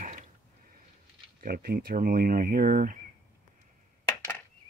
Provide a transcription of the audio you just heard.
Got a pink tourmaline right here.